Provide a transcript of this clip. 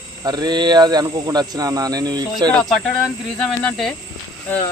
అరే, అది అనుకోకుండా వచ్చినా అన్న నేను ఇటు సైడ్. ఇక్కడ పట్టడానికి రీజన్ ఏంటంటే.